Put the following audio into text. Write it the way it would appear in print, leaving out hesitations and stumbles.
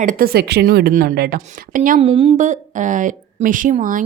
അടുത്ത സെക്ഷനും ഇടുന്നുണ്ട് കേട്ടോ. അപ്പം ഞാൻ മുമ്പ് മെഷീൻ.